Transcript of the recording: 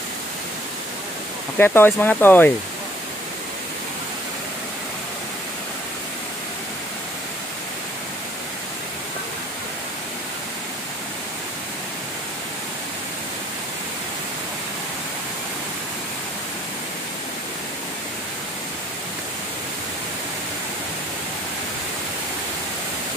Oke Toy, semangat Toy.